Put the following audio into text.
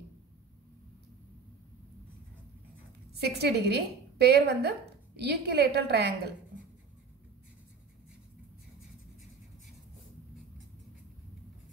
60 degree. பேர் வந்து ஈக்குவிலேட்டரல் triangle.